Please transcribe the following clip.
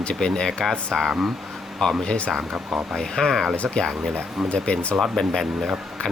จะเป็น Air Card 3อ๋อไม่ใช่ 3 ครับขอไป 5 อะไรสักอย่างเนี่ยแหละ มันจะเป็นสล็อตแบนๆนะครับ